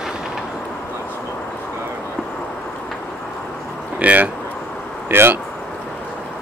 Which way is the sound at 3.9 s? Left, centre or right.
Right.